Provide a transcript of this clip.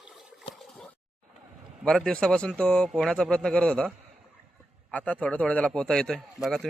बऱ्याच दिवसापासून तो पोहण्याचा प्रयत्न करत होता, आता थोडं थोडं त्याला पोहता येतोय. बघा तुम्ही.